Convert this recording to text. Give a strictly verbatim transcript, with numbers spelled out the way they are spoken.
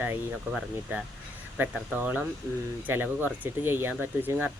എന്നൊക്കെ പറഞ്ഞിട്ടാണ്. അപ്പം എത്രത്തോളം ചിലവ് കുറച്ചിട്ട് ചെയ്യാൻ പറ്റുമെങ്കിൽ അത്ര.